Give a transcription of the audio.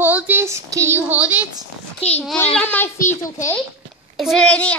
Hold this. Can you hold it? Okay, put it on my feet, okay? Is there any